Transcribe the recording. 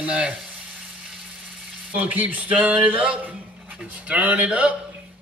In there. Gonna keep stirring it up and stirring it up.